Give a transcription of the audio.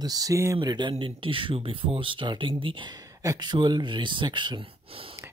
The same redundant tissue before starting the actual resection.